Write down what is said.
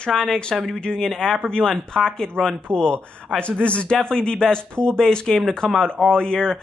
Tronics. I'm going to be doing an app review on Pocket Run Pool. Alright, so this is definitely the best pool-based game to come out all year.